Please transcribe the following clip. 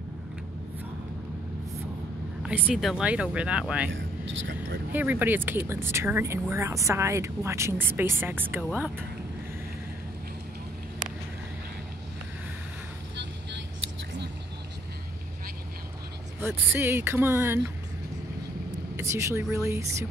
I see the light over that way. Yeah, it just got brighter. Hey everybody, it's Caitlin's turn and we're outside watching SpaceX go up. It's going. Let's see, come on. It's usually really super.